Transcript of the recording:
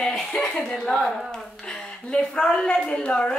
Dell'oro. Le frolle dell'oro.